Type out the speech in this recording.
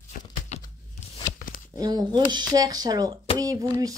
Et on recherche alors évolution.